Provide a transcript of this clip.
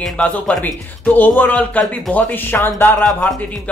गेंदबाजों पर भी। तो ओवरऑल कल भी बहुत ही शानदार रहा भारतीय टीम का।